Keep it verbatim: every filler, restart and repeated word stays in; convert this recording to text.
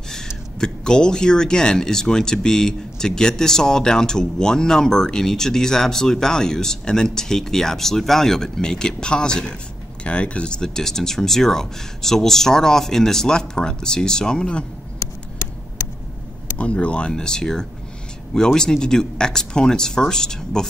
The goal here again is going to be to get this all down to one number in each of these absolute values and then take the absolute value of it, make it positive, okay, because it's the distance from zero. So we'll start off in this left parenthesis. So I'm going to underline this here. We always need to do exponents first before